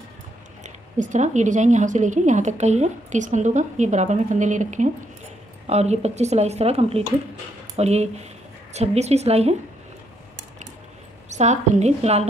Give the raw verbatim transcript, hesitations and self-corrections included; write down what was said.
इस तरह ये डिज़ाइन यहाँ से लेके यहाँ तक का ही है, तीस फंदों का। ये बराबर में फंदे ले रखे हैं और ये पच्चीस सिलाई इस तरह कंप्लीट हुई और ये छब्बीसवीं सिलाई है। सात फंदे लाल।